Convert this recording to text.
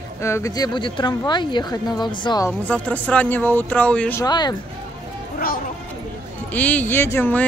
Где будет трамвай ехать на вокзал? Мы завтра с раннего утра уезжаем. И едем мы.